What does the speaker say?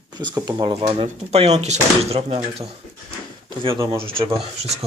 Wszystko pomalowane. Tu pająki są jakieś drobne, ale to wiadomo, że trzeba wszystko.